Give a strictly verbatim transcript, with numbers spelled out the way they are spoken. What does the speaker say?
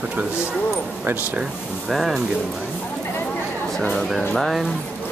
Which was register and then get in line. So they're in line.